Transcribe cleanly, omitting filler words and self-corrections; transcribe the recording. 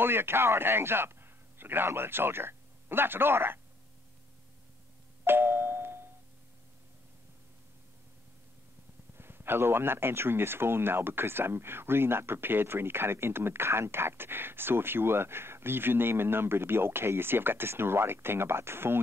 Only a coward hangs up. So get on with it, soldier. And that's an order. Hello, I'm not answering this phone now because I'm really not prepared for any kind of intimate contact. So if you leave your name and number, it'll be okay. You see, I've got this neurotic thing about phone.